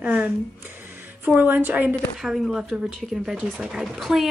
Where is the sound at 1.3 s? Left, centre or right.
Right.